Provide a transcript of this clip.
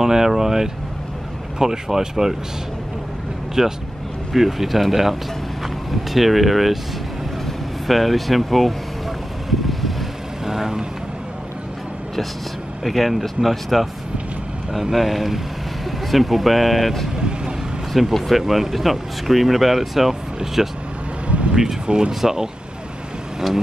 On Airide, polished 5 spokes, just beautifully turned out. Interior is fairly simple. Just again, just nice stuff. And then simple bed, simple fitment. It's not screaming about itself, it's just beautiful and subtle. And